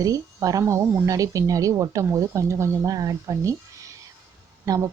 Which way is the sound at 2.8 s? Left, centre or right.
Right.